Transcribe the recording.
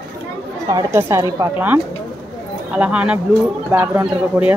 So அடுத்த சாரீ பார்க்கலாம். அழகான ப்ளூ பேக்ரவுண்ட் இருக்கக்கூடிய.